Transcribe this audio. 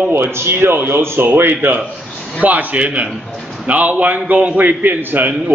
我肌肉有所谓的化学能，然后弯弓会变成。